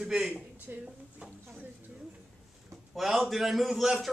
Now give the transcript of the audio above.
To be? 2. Positive 2. Well, did I move left or